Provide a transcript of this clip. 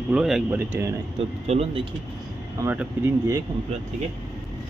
একবারে টেনে নেয়। তো চলুন দেখি আমরা একটা প্রিন্ট দিয়ে কম্পিউটার থেকে।